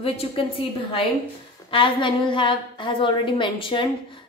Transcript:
Which you can see behind. As manual has already mentioned.